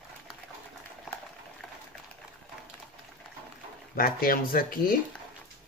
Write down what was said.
Batemos aqui.